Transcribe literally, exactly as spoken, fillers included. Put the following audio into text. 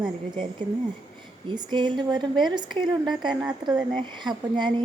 വിചാരിക്കുന്നത്. ഈ സ്കെയിലിന് പകരം വേറെ സ്കെയിൽ ഉണ്ടാക്കാൻ അത്ര തന്നെ. അപ്പോൾ ഞാൻ.